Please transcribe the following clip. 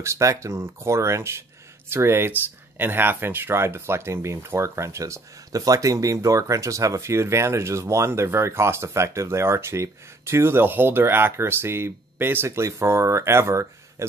Expect in 1/4 inch, 3/8, and 1/2 inch drive deflecting beam torque wrenches. Deflecting beam torque wrenches have a few advantages. One, they're very cost effective. They are cheap. Two, they'll hold their accuracy basically forever, as